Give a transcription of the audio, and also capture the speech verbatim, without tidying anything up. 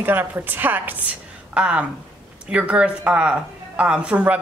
Gonna protect um, your girth uh, um, from rubbing.